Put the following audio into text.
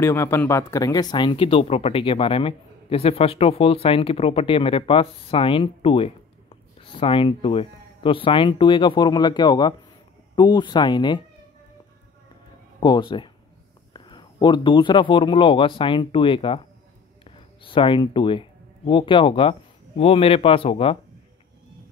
Video में अपन बात करेंगे साइन की दो प्रॉपर्टी के बारे में। जैसे first of all sine की प्रॉपर्टी है मेरे पास sine 2A, sine 2A। तो साइन 2A का फॉर्मूला क्या होगा, 2 sin A cos A। और दूसरा फॉर्मूला होगा साइन 2A का, साइन 2A वो क्या होगा, वो मेरे पास होगा।